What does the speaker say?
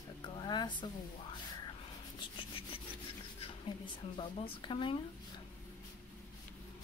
A glass of water. Maybe some bubbles coming up.